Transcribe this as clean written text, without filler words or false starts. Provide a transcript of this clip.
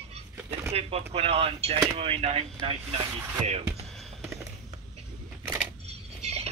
This tape book went out on January 9th, 1992.